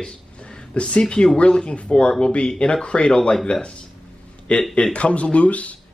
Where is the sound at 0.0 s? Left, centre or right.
Left.